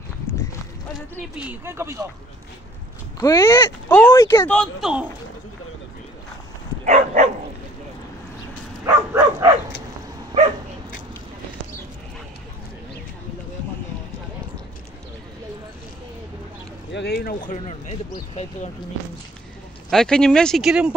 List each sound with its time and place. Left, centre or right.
0.3 s a sound: centre
1.3 s speech: centre
3.2 s speech: centre
6.8 s bow-wow: right
8.8 s bow-wow: centre
16.9 s speech: left
19.9 s speech: centre